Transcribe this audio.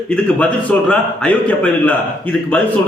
இதுக்கு பதில் சொல்றா அயோக்கிய பயல்களா, இதுக்கு பதில் சொல்ற.